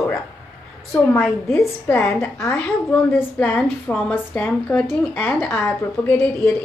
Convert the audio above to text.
So this plant, I have grown this plant from a stem cutting and I have propagated it.